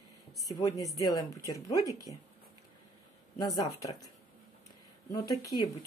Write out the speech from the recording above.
Сегодня сделаем бутербродики на завтрак. Но такие